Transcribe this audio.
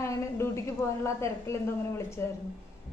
അങ്ങനെ ഡ്യൂട്ടിക്ക് പോകാനുള്ള ആ തിരക്കിലെന്തോ അങ്ങനെ വിളിച്ചതായിരുന്നു.